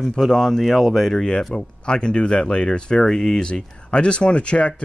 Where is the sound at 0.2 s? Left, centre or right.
Centre.